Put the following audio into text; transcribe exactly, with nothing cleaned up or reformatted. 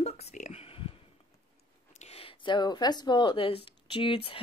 Books for you. So first of all, there's Jude's.